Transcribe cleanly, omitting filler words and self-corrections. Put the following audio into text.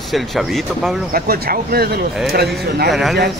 El Chavito, Pablo. Taco El Chavo, pues, de los tradicionales. Ya.